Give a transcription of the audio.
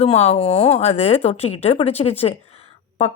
முழுவதுமாகவும் அது தொற்றிக்கிட்டு பிடிச்சிக்கிச்சு.